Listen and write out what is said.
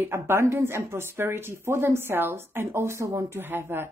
Abundance and prosperity for themselves and also want to have a